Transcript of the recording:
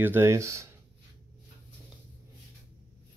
These days.